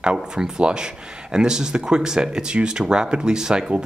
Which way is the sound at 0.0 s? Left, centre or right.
Right.